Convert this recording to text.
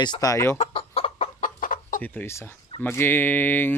Guys tayo. Dito isa. Maging